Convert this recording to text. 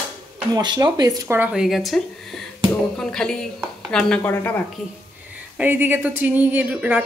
মশলাও পেস্ট করা হয়ে গেছে, তো এখন খালি রান্না করাটা বাকি। আর এইদিকে তো চিনি।